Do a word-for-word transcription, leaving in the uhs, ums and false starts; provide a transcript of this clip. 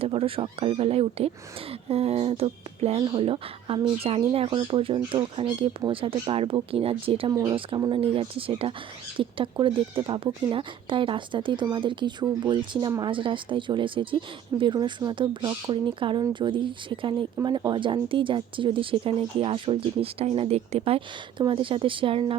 পারো সকালবেলায় উঠে তো প্ল্যান হলো। আমি জানি না এখনও পর্যন্ত ওখানে গিয়ে পৌঁছাতে পারবো কি না, যেটা মনস্কামনা নিয়ে যাচ্ছি সেটা ঠিকঠাক করে দেখতে পাবো কি না, তাই রাস্তাতেই তোমাদের কিছু বলছি না, মাঝ রাস্তায় চলে এসেছি। বেরোনোর সময় তো ব্লগ করিনি, কারণ যদি সেখানে মানে অজান্তেই যাচ্ছি, যদি সেখানে গিয়ে আসল জিনিসটাই না দেখতে পাই, তোমাদের সাথে শেয়ার না।